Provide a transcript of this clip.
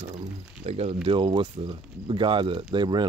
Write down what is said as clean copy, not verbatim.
They got to deal with the guy that they rent.